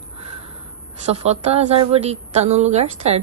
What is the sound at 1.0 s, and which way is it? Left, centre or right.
A woman's voice, centre.